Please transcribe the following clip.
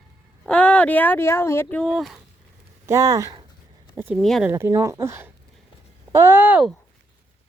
เออเดี๋ยวเดี๋ยวเฮ็ดอยู่ จ้า แล้วสิเมียเลยล่ะพี่น้อง โอ้